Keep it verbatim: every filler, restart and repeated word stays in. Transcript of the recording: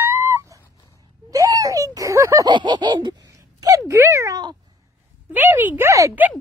Very good. Good girl. Very good. Good.